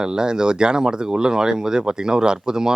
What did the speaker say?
இல்லை, இந்த தியான மடத்துக்கு உள்ளே நுழையும் போதே பார்த்திங்கன்னா ஒரு அற்புதமான.